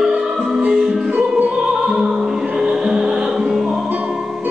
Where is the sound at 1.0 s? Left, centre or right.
Right.